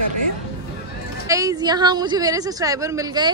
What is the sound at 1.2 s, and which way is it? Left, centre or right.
A woman's voice, centre.